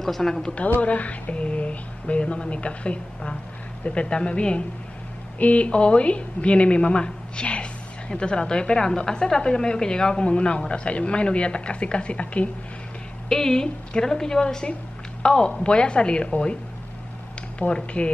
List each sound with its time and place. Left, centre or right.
0.0 s a woman's voice: centre
0.7 s a woman's voice: left
13.3 s a woman's voice: centre